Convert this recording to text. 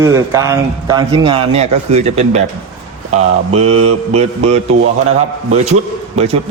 คือกลางชิ้นงานเนี่ยก็คือจะเป็นแบบ เบอร์ตัวเขานะครับ เบอร์ชุด